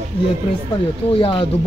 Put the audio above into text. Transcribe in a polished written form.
Je predstavio tu, ja.